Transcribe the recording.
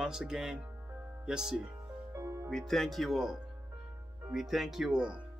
Once again, yɛse, we thank you all. We thank you all.